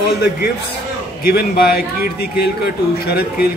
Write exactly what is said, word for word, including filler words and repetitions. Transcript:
All the gifts given by Kirti Kelkar to Sharad Kelkar.